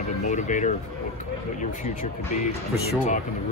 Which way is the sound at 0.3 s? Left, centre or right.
Left.